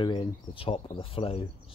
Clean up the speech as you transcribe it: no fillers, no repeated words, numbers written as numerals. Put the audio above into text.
In the top of the flow.